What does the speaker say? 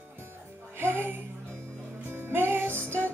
Hey, Mr.